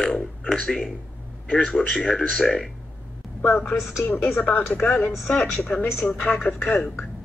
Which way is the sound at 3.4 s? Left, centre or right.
Left.